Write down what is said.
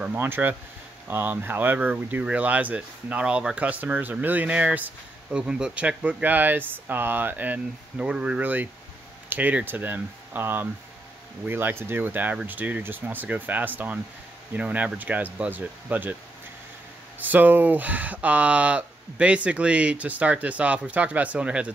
Our mantra. However, we do realize that not all of our customers are millionaires, open book checkbook guys, and nor do we really cater to them. We like to deal with the average dude who just wants to go fast on, you know, an average guy's budget. So basically, to start this off, we've talked about cylinder heads a